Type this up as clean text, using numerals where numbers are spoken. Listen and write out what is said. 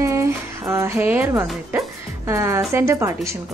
Hair വന്നിട്ട് centre partition.